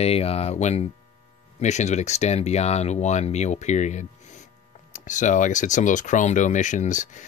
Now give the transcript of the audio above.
When missions would extend beyond one meal period. So, like I said, some of those Chromedome missions,